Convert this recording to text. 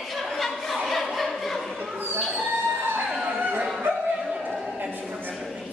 And you remember.